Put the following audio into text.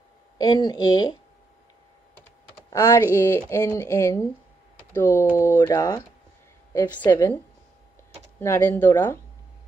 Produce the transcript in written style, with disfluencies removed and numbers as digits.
NARANN Dora, F7, Naren Dora.